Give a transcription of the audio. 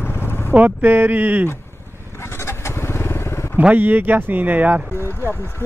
ओ तेरी भाई ये क्या सीन है यार।